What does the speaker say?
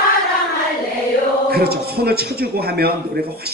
그렇죠. 손을 쳐주고 하면 노래가 훨씬.